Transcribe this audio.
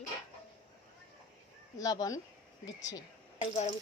লবণ দিচ্ছি। তেল গরম।